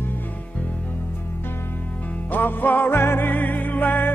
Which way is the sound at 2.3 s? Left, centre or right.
Left.